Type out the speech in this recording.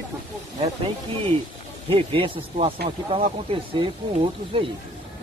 Tem que rever essa situação aqui para não acontecer com outros veículos.